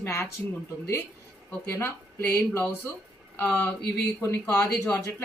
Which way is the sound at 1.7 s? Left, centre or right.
Left.